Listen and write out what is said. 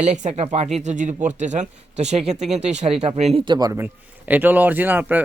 Alex একটা পার্টিতে যদি পড়তে চান তো সেক্ষেত্রে কিন্তু এই শাড়িটা আপনি নিতে পারবেন। এটা হলো অরিজিনাল আপনার।